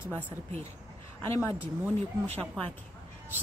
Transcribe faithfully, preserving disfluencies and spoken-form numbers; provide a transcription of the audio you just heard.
Basa ripere. Ane madhimoni ekumusha kwake.